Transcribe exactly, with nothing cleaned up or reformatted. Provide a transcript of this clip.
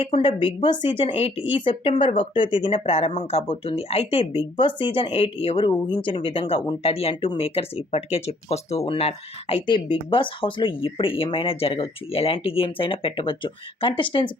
లేకుండా big boss season eight ఈ September ఒకటో తేదీన ప్రారంభం కాబోతుంది. అయితే big boss season eight ఎవరు ఊహించని విధంగా ఉంటుంది అంటూ మేకర్స్ ఇప్పటికే చెప్పుకొస్తూ ఉన్నారు. అయితే బిగ్ బాస్ హౌస్లో ఎప్పుడు ఏమైనా జరగవచ్చు, ఎలాంటి గేమ్స్ అయినా పెట్టవచ్చు. కంటెస్టెంట్స్.